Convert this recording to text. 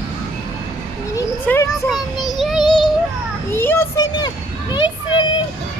Minik tırtıl. Yiyor seni. Nesrin.